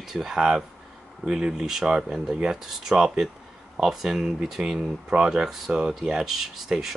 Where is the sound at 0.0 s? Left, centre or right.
Centre.